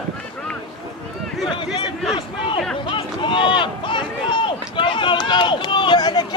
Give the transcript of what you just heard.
Go, go, go, come on!